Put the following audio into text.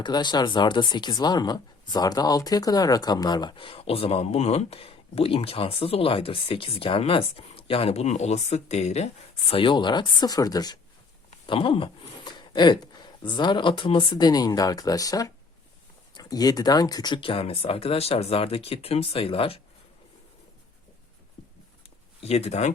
Arkadaşlar zarda 8 var mı? Zarda 6'ya kadar rakamlar var. O zaman bu imkansız olaydır. 8 gelmez. Yani bunun olasılık değeri sayı olarak 0'dır. Tamam mı? Evet. Zar atılması deneyinde arkadaşlar 7'den küçük gelmesi. Arkadaşlar zardaki tüm sayılar 7'den